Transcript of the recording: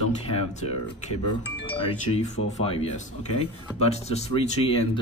Don't have the cable RJ45, yes, okay, but the 3G and